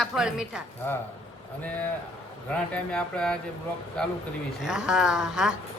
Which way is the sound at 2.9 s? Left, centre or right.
Centre.